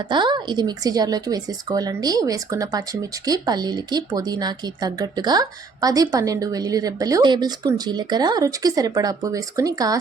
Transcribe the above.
ఇది మిక్సీ జార్లోకి వేసేసుకోవాలండి. వేసుకున్న పచ్చిమిర్చికి, పల్లీలకి, పుదీనాకి తగ్గట్టుగా 10-12 వెల్లుల్లి రెబ్బలు, టేబుల్ స్పూన్ జీలకర్ర, రుచికి సరిపడా ఉప్పు వేసుకుని.